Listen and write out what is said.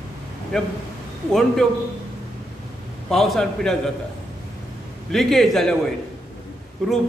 हे वण्ट्यो पावसान पिड्यार जाता, लिकेज जाल्या वयर रूफ.